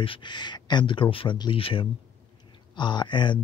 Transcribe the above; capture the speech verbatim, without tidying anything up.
And the girlfriend leave him, uh, and.